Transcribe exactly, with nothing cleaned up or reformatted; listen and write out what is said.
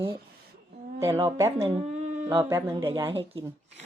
แต่รอแป๊บหนึ่งรอแป๊บหนึ่งเดี๋ยวยายให้กิน